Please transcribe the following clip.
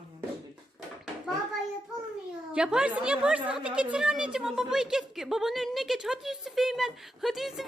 Baba yapamıyor. Yaparsın yaparsın. Hadi getir anneciğim. Babayı geç. Babanın önüne geç. Hadi Yusuf Eymen. Hadi Yusuf.